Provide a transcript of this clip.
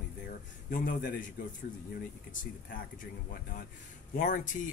There. You'll know that as you go through the unit, you can see the packaging and whatnot. Warranty.